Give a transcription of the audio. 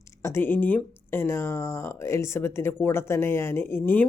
അത് ഇനിയും എലിസബത്തിന്റെ കൂടെ തന്നെ ഞാൻ ഇനിയും.